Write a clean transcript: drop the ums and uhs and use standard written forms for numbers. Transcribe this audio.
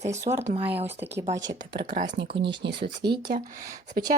Цей сорт має ось такі, бачите, прекрасні конічні суцвіття. Спочатку